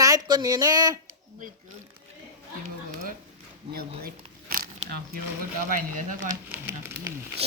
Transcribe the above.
ายกว่านี้แน่ ไม่เกิน กินบ่เบิด เนื้อเบิด เอากินบ่เบิดก็เอาไว้นี่แหละซะก่อนเอา